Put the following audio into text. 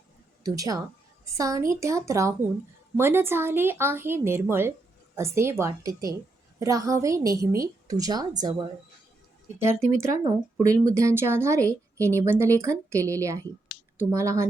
तुझ्या सानिध्यात राहून मन झाले आहे निर्मळ, असे वाटते राहावे नेहमी तुझ्या जवळ. विद्यार्थी मित्रांनो, पुढील मुद्द्यांच्या आधारे हे निबंध लेखन केलेले आहे. तुम्हाला हा